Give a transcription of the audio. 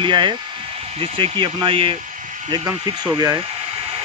लिया है, जिससे कि अपना ये एकदम फिक्स हो गया है।